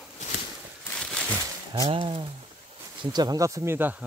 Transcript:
아, 진짜 반갑습니다.